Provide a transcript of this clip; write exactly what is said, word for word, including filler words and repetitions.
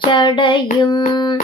சடையும்.